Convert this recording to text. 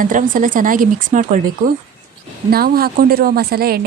ನಂತರ ಒಂದ್ಸಲ ಚೆನ್ನಾಗಿ ಮಿಕ್ಸ್ ಮಾಡ್ಕೊಳ್ಬೇಕು. ನಾವು ಹಾಕ್ಕೊಂಡಿರುವ ಮಸಾಲೆ ಎಣ್ಣೆ.